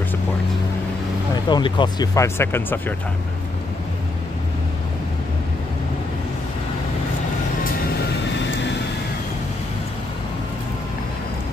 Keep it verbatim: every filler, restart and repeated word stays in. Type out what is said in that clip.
Support. And it only costs you five seconds of your time.